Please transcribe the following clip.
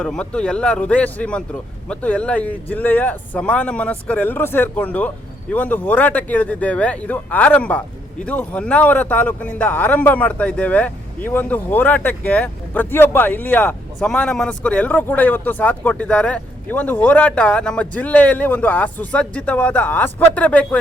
ಮತ್ತು ಎಲ್ಲ ಹೃದಯ ಶ್ರೀಮಂತರು ಮತ್ತು ಎಲ್ಲ ಈ ಜಿಲ್ಲೆಯ ಸಮಾನ ಮನಸ್ಕರೆಲ್ಲರೂ ಸೇರಿಕೊಂಡು ಈ ಒಂದು ಹೋರಾಟಕ್ಕೆ ಇಳಿದಿದ್ದೇವೆ. ಇದು ಆರಂಭ, ಇದು ಹೊನ್ನಾವರ ತಾಲೂಕಿನಿಂದ ಆರಂಭ ಮಾಡ್ತಾ ಇದ್ದೇವೆ. ಈ ಒಂದು ಹೋರಾಟಕ್ಕೆ ಪ್ರತಿಯೊಬ್ಬ ಇಲ್ಲಿಯ ಸಮಾನ ಮನಸ್ಕರು ಎಲ್ಲರೂ ಕೂಡ ಇವತ್ತು ಸಾಥ್ ಕೊಟ್ಟಿದ್ದಾರೆ. ಈ ಒಂದು ಹೋರಾಟ ನಮ್ಮ ಜಿಲ್ಲೆಯಲ್ಲಿ ಒಂದು ಸುಸಜ್ಜಿತವಾದ ಆಸ್ಪತ್ರೆ ಬೇಕು.